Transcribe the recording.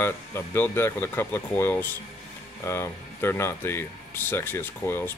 A build deck with a couple of coils. They're not the sexiest coils,